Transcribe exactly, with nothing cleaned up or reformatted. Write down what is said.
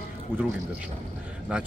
u drugim državama. Znači,